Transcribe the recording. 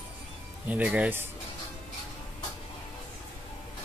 Ini dia guys.